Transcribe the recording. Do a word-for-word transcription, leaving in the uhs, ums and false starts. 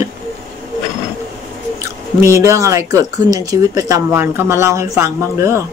มีเรื่องอะไรเกิดขึ้นในชีวิตประจำวันก็มาเล่าให้ฟังบ้างเด้อ